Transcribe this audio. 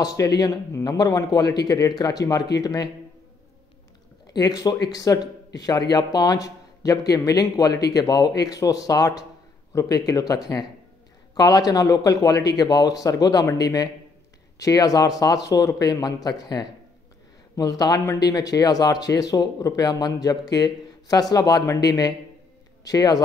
Australian number 1 quality के rate Karachi market में 161.5, जबकि मिलिंग क्वालिटी के भाव 160 रुपये किलो तक हैं। काला चना लोकल क्वालिटी के भाव सरगोधा मंडी में 6,700 रुपये मन तक हैं। मुल्तान मंडी में 6,600 रुपया मन, जबकि फैसलाबाद मंडी में 6,000।